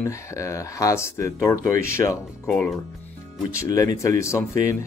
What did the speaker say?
Has the tortoise shell color, which, let me tell you something,